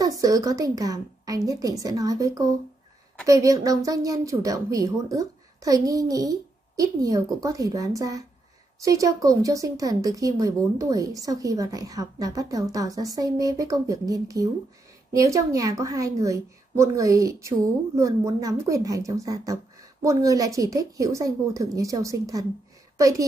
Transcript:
Thật sự có tình cảm, anh nhất định sẽ nói với cô. Về việc Đồng Doanh Nhân chủ động hủy hôn ước, Thời Nghi nghĩ ít nhiều cũng có thể đoán ra. Suy cho cùng, Châu Sinh Thần từ khi 14 tuổi, sau khi vào đại học đã bắt đầu tỏ ra say mê với công việc nghiên cứu. Nếu trong nhà có hai người, một người chú luôn muốn nắm quyền hành trong gia tộc, một người lại chỉ thích hữu danh vô thực như Châu Sinh Thần. Vậy thì